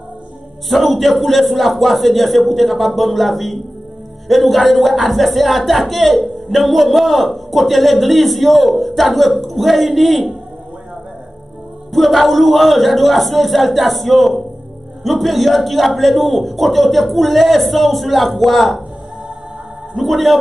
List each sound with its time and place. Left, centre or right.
0.7 s speech: centre
11.9 s speech: centre
20.0 s speech: centre